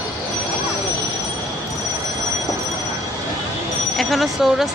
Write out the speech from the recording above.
এখনো চৌরাস্তা।